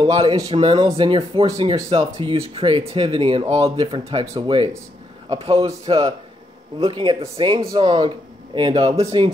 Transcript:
A lot of instrumentals, then you're forcing yourself to use creativity in all different types of ways, opposed to looking at the same song and listening.